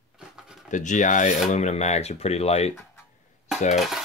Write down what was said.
The GI aluminum mags are pretty light, so.